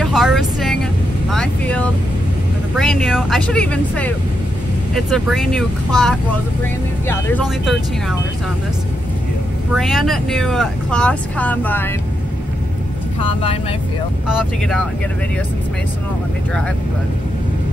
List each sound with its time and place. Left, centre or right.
0.0 s vehicle: centre
2.7 s speech: centre
9.8 s speech: centre
13.2 s speech: centre
14.2 s speech: centre